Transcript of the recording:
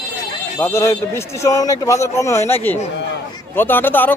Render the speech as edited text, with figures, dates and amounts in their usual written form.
বাজার হয় একটু বৃষ্টির সময় মানে একটু বাজার কমে হয় নাকি? গত হাটে তো আরো।